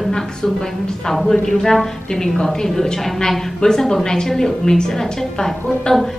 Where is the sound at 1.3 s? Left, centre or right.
Centre.